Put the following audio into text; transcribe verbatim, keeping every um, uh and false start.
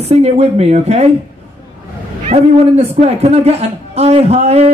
Sing it with me, okay? Everyone in the square, can I get an I hi?